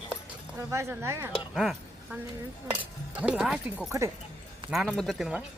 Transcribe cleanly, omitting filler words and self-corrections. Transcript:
మరి లాస్ట్ ఇంకొకటే. నాన్న ముద్ద తినవా?